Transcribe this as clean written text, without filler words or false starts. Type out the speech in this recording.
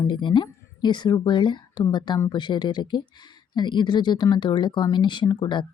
ಹೆಸರು ಬೇಳೆ ತುಂಬ ತಂಪು ಶರೀರಕ್ಕೆ. ಇದರ ಜೊತೆ ಮತ್ತು ಒಳ್ಳೆ ಕಾಂಬಿನೇಷನ್ ಕೂಡ.